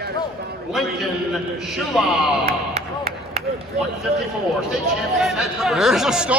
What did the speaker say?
Lincoln Shula, 154, state champion. There's a star.